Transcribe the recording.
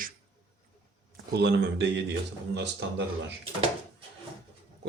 Kullanım ömrü de 7 yıl. Bunlar standart olan şekilde.